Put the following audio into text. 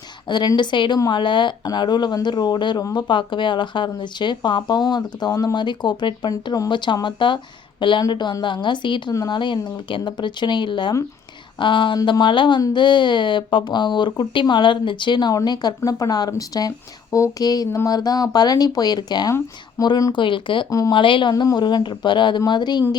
அது ரெண்டு சைடும் மலை, நடுவில் வந்து ரோடு, ரொம்ப பார்க்கவே அழகாக இருந்துச்சு. பாப்பாவும் அதுக்கு தகுந்த மாதிரி கோஆப்ரேட் பண்ணிட்டு ரொம்ப சமத்தாக விளையாண்டுட்டு வந்தாங்க. சீட் இருந்தனால எங்களுக்கு எந்த பிரச்சனையும் இல்லை. அந்த மலை வந்து ஒரு குட்டி மலை இருந்துச்சு. நான் உடனே கற்பனை பண்ண ஆரம்பிச்சிட்டேன். ஓகே, இந்த மாதிரி தான் பழனி போயிருக்கேன் முருகன் கோயிலுக்கு. மலையில் வந்து முருகன் இருப்பார். அது மாதிரி இங்கே.